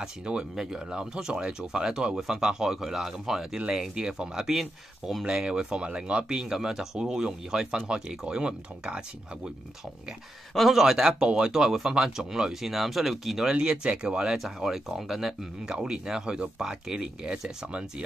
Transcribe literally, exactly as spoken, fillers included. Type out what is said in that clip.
價錢都會唔一樣啦。咁通常我哋做法咧都係會分翻開佢啦。咁可能有啲靚啲嘅放埋一邊，冇咁靚嘅會放埋另外一邊，咁樣就好好容易可以分開幾個，因為唔同價錢係會唔同嘅。咁通常我哋第一步我哋都係會分翻種類先啦。咁所以你會見到咧呢一隻嘅話咧，就係我哋講緊咧五九年咧去到八幾年嘅一隻十蚊紙。